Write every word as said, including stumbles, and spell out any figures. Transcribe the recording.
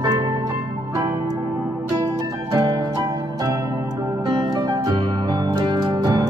(no speech)